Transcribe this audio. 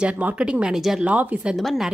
Marketing manager, law officer இந்த மாதிரி.